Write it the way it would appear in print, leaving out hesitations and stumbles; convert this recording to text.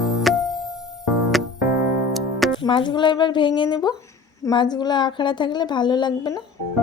মাছগুলো এবার ভেঙে নেব। মাছগুলো আখড়া থাকলে ভালো লাগবে না।